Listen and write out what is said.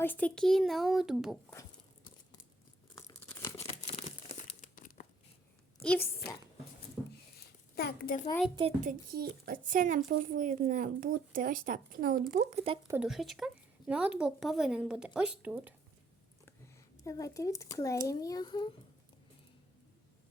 Ось такий ноутбук. І все. Так, давайте тоді. Оце нам повинно бути ось так ноутбук, так, подушечка. Ноутбук повинен бути ось тут. Давайте відклеїмо його.